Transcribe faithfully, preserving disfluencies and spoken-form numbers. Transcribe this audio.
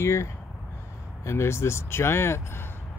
Here, and there's this giant.